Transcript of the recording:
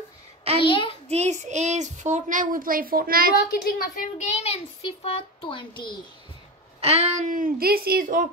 And this is Fortnite. We play Fortnite. Rocket League, my favorite game, and FIFA 20. And this is our